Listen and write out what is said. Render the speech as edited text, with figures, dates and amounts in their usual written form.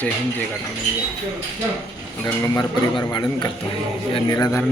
जय हिंद, जय गाडा. गंगमार परिवार वाढण करतो आहे. या निराधार.